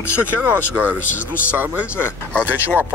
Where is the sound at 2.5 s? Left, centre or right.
Right.